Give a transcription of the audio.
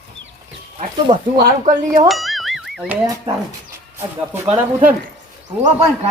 આજ તો બધું વારું કરી લઈએ હો. અલે તારું આ ગફુરભાના બૂઠ ને. હોવા પણ.